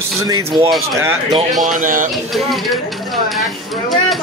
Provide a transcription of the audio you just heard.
This needs washed out. Don't mind that.